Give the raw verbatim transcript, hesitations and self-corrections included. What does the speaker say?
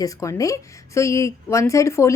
చేసుకోండి. సో ఈ one side folding.